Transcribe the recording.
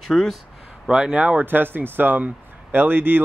Truce. Right now we're testing some LED.